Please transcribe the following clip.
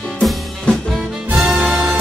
(no speech)